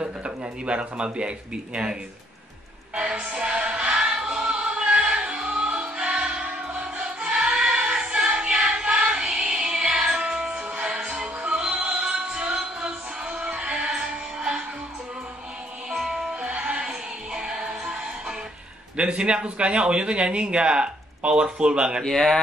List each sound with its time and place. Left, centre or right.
0.0 s speech: right
3.0 s speech: right
3.3 s music: right
7.0 s music: right
15.9 s music: centre
18.9 s speech: right
22.0 s speech: centre